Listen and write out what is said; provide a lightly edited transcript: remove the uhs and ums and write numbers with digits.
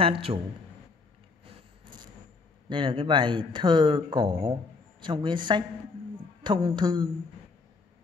Sát chủ. Đây là cái bài thơ cổ trong cái sách Thông Thư.